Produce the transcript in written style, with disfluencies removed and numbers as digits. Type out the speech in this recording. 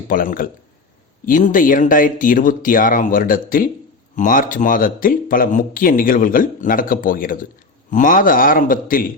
பலன்கள். இந்த 2026ஆம் வருடத்தில் மார்ச் மாதத்தில் பல முக்கிய நிகழ்வுகள் நடக்கப் போகிறது. மாத ஆரம்பத்தில்.